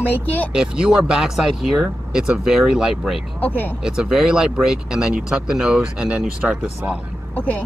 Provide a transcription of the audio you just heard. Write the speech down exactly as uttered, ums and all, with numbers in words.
Make it. If you are backside here, it's a very light break. Okay. It's a very light break, and then you tuck the nose, and then you start the slalom. Okay.